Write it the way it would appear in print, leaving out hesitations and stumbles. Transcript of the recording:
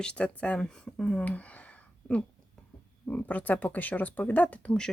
Хочеться це, ну, про це поки що розповідати, тому що.